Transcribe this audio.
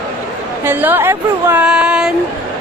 Hello everyone!